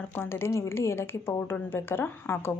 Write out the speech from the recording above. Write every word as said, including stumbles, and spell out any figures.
ಮಾಡ್ಕೊತಿದ್ದೀನಿ. ನೀವು ಇಲ್ಲಿ ಏಲಕ್ಕಿ ಪೌಡ್ರನ್ನ ಬೇಕಾದ್ರೆ ಹಾಕೋಬೋದು.